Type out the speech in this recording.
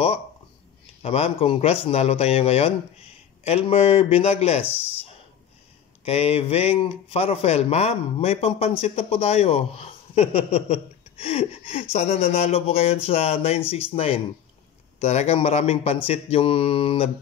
Ma'am, congrats, nalo tayo ngayon. Elmer Binagles. Kay Veng Farofel, ma'am, may pampansit na po tayo. Sana nanalo po kayo sa 969. Talagang maraming pansit yung